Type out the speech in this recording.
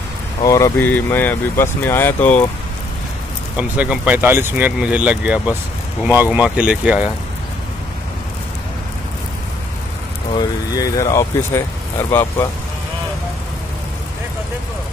और अभी मैं अभी बस में आया तो कम से कम 45 मिनट मुझे लग गया, बस घुमा घुमा के लेके आया। और ये इधर ऑफिस है अरबाब का।